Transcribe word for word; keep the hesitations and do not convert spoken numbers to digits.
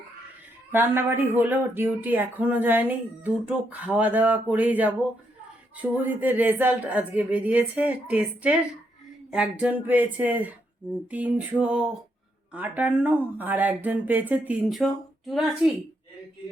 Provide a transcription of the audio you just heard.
রান্নাবাড়ি হলো, ডিউটি এখনও যায়নি, দুটো খাওয়া দাওয়া করেই যাব। শুভজিতের রেজাল্ট আজকে বেরিয়েছে টেস্টের, একজন পেয়েছে তিনশো আটান্ন আর একজন পেয়েছে তিনশো চুরাশি।